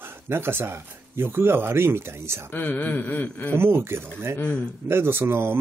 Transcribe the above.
なんかさ、欲が悪いみたいにさ、思うけどね。だけどその、